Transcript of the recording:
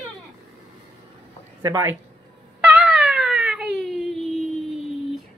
Say bye. Bye!